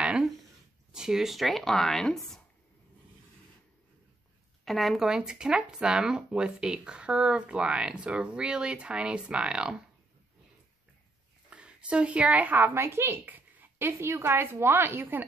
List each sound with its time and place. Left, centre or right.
0.9 s speech: centre
4.6 s speech: centre
11.5 s a woman's voice: centre
12.8 s speech: right